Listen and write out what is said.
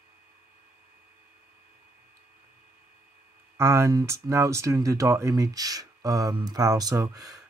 And now it's doing the .image file. So